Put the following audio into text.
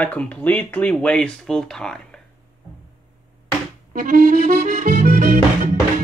Completely wasteful time.